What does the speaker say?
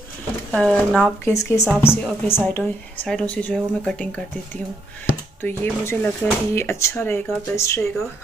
नाप के इसके हिसाब से, और फिर साइडों से जो है वो मैं कटिंग कर देती हूँ। तो ये मुझे लग रहा है कि ये अच्छा रहेगा, बेस्ट रहेगा।